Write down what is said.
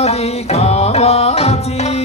河内。